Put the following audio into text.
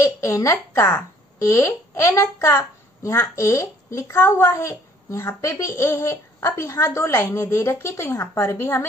ए ऐनक का, ए ऐनक का, यहाँ ए लिखा हुआ है, यहाँ पे भी ए है। अब यहाँ दो लाइनें दे रखी तो यहाँ पर भी हमें।